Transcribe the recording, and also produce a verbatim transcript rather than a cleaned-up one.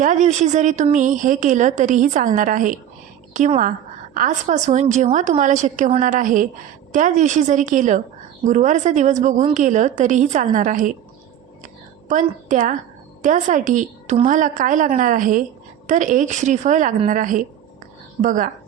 त्या दिवशी जरी तुम्ही हे केलं तरीही चालणार आहे किंवा आजपासून जेव्हा तुम्हाला शक्य होणार आहे त्या दिवशी जरी केलं, गुरुवारचा दिवस बघून केलं तरीही चालणार आहे. पण त्या त्यासाठी तुम्हाला काय लागणार आहे तर एक श्रीफळ लागणार आहे. बघा.